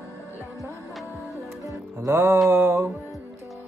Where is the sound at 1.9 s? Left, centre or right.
Right.